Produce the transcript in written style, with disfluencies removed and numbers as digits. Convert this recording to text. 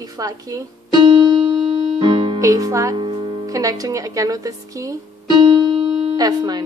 E flat key, A flat, connecting it again with this key, F minor.